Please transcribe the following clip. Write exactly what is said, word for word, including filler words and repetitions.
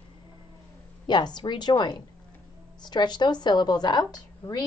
Yes, rejoin. Stretch those syllables out.